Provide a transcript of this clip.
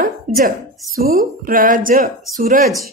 ज, सूरज, सूरज।